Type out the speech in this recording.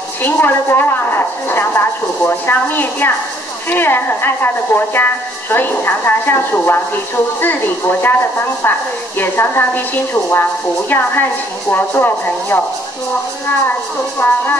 秦国的国王老是想把楚国消灭掉。屈原很爱他的国家，所以常常向楚王提出治理国家的方法，也常常提醒楚王不要和秦国做朋友。楚王啊，楚王啊！